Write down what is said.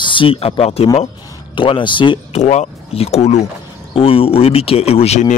6 appartements, 3 na se, 3 likolo, oyo oyebi ke ekogénérer.